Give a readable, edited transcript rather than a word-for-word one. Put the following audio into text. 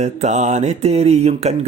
தானே தெரியும் கண்கள்.